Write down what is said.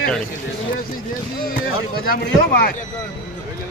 દેશી દેશી. બજામણી હો ભાઈ.